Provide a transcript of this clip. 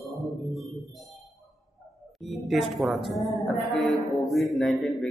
কি টেস্ট করাচ্ছেন? আজকে কোভিড-19।